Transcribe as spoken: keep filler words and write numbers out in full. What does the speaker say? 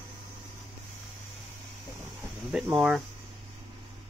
A little bit more.